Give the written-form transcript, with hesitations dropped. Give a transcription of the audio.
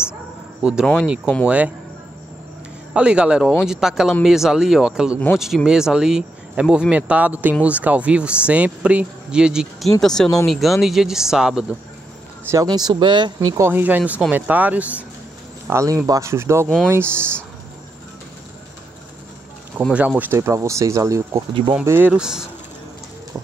O drone, como é. Ali, galera, ó, onde tá aquela mesa ali, ó, aquele monte de mesa ali, é movimentado, tem música ao vivo sempre, dia de quinta, se eu não me engano, e dia de sábado. Se alguém souber, me corrija aí nos comentários. Ali embaixo os dogões. Como eu já mostrei pra vocês ali o corpo de bombeiros.